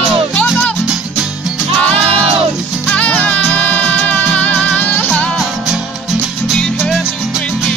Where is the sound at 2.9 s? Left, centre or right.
Left.